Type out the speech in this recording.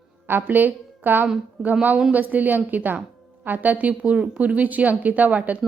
आपले काम गमावून बसलेली अंकिता. आता ती पूर्वीची अंकिता वाटत.